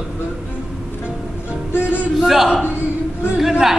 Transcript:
So, good night.